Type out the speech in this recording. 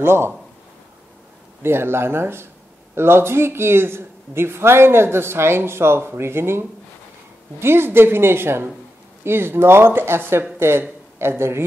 Law. Dear learners, logic is defined as the science of reasoning. This definition is not accepted as the